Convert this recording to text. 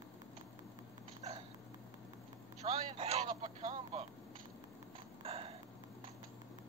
Try and build up a combo.